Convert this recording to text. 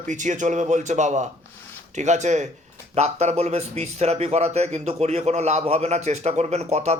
পিছিয়ে চলবে বলছে বাবা, ঠিক আছে। ডাক্তার বলবে স্পিচ থেরাপি করাতে, কিন্তু করিয়ে কোনো লাভ হবে না। চেষ্টা করবেন কথা।